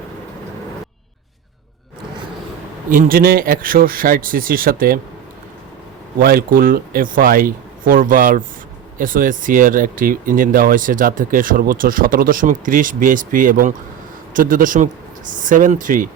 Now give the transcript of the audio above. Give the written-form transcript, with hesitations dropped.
ইঞ্জিনে 160 সিসির সাথে oil cool FI 4 valve SOHC এর একটি ইঞ্জিন দেওয়া হয়েছে, যা থেকে সর্বোচ্চ 17.30 বিএইচপি এবং 14.73।